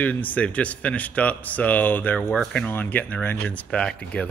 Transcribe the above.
Students, they've just finished up, so they're working on getting their engines back together.